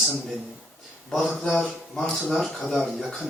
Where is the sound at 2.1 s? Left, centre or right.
Centre.